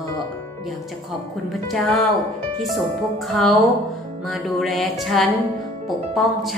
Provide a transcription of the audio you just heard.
อยากจะขอบคุณพระเจ้าที่ส่งพวกเขามาดูแลฉันปกป้องฉัน